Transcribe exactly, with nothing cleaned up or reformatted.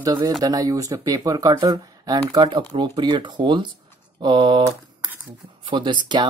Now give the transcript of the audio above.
The way. Then I used a paper cutter and cut appropriate holes uh, for this cam.